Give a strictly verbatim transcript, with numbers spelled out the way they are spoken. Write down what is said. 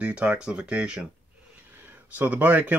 Detoxification. So the biochemical